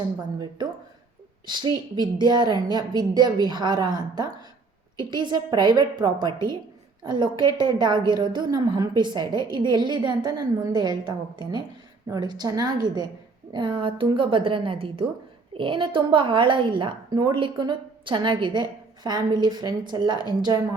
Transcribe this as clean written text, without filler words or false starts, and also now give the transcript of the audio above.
ಬಂದ್ಬಿಟ್ಟು ಶ್ರೀ ವಿದ್ಯಾರಣ್ಯ ವಿದ್ಯಾವಿಹಾರ ಅಂತ. It is a private property, located ಆಗಿರೋದು ನಮ್ಮ ಹಂಪಿ ಸೈಡೆ. ಇದು ಎಲ್ಲಿದೆ ಅಂತ ನಾನು ಮುಂದೆ ಹೇಳ್ತಾ ಹೋಗ್ತೇನೆ. ನೋಡಿ, ಚೆನ್ನಾಗಿದೆ. ತುಂಗಭದ್ರಾ ನದಿದು ಏನು ತುಂಬ ಆಳ ಇಲ್ಲ, ನೋಡಲಿಕ್ಕೂ ಚೆನ್ನಾಗಿದೆ. ಫ್ಯಾಮಿಲಿ ಫ್ರೆಂಡ್ಸ್ ಎಲ್ಲ ಎಂಜಾಯ್.